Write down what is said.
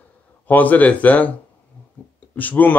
Hozir esa ushbu.